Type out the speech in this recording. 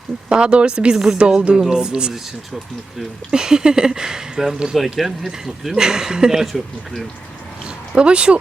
Daha doğrusu biz burada Siz burada olduğumuz için. olduğunuz için çok mutluyum. Ben buradayken hep mutluyum ama şimdi daha çok mutluyum. Baba, şu